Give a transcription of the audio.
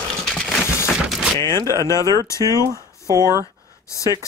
And another 2, 4, 6,